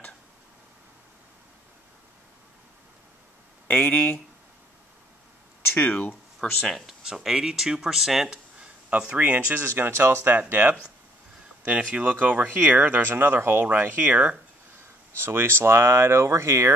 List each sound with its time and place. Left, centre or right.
3.6 s speech: left
5.8 s speech: left
6.6 s speech: centre
7.2 s speech: centre
8.5 s a sound: right
9.2 s speech: right
9.6 s speech: right
10.5 s speech: right
13.1 s speech: right
14.1 s speech: right
15.1 s speech: right